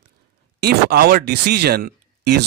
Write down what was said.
If our decision is